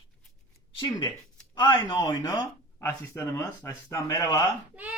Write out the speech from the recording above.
Şimdi aynı oyunu asistanımız, asistan merhaba.